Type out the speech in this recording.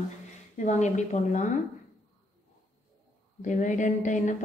இது வாங்க எப்படி போடலாம்? டிவைடண்ட்டை என்ன?